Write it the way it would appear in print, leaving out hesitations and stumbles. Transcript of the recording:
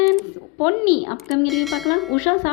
Ponni upcoming review பார்க்கலாம். உஷா.